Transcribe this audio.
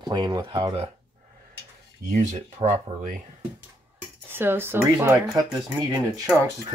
Playing with how to use it properly. So the reason I cut this meat into chunks is